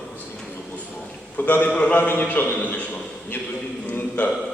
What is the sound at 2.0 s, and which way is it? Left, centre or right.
Speech, left.